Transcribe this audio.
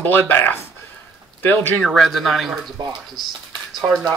Bloodbath. Dale Jr. Reds at 99. Cards a box. It's hard not.